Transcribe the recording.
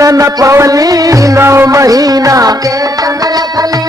न पवली 9 महीना। पेट में रखली।